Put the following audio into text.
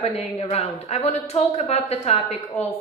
Happening around. I want to talk about the topic of